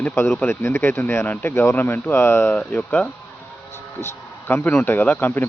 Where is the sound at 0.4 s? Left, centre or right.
Left.